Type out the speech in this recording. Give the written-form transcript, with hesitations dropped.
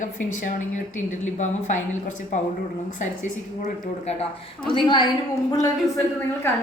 Finish ആവണമെങ്കിൽ ഒരു tinted lip ബാമും final കുറച്ച് പൗഡർ ഇടണം. നമുക്ക് സരിച്ചേച്ചിക്കും കൂടെ ഇട്ട് കൊടുക്കാം കേട്ടോ. അപ്പോൾ നിങ്ങൾ അതിന് മുമ്പുള്ള റിസൾട്ട് നിങ്ങൾ.